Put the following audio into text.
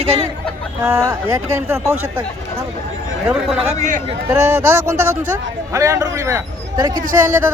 या ठिकाणी मित्रांनो पाहू शकता. थांबा, गडबड करू नका. तर दादा, कोणता गाव तुमचं? तर किती शेळ्या आणल्या दादा?